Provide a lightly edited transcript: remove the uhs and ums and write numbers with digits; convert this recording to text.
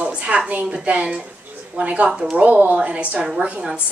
What was happening, but then when I got the role and I started working on